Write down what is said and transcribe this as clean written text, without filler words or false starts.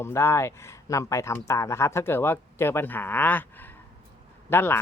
ได้นำไปทำตามนะครับ ถ้าเกิดว่าเจอปัญหา ด้านหลัง